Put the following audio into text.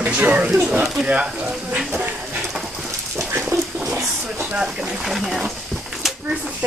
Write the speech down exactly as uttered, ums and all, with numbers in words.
Yeah. Switch that, get my hand. Bruce is.